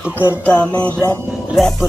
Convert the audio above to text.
करता मैं rap, rap.